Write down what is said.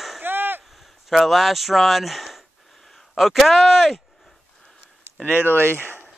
It's our last run. Okay! In Italy.